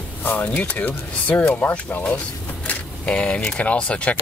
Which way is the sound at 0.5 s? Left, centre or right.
Left.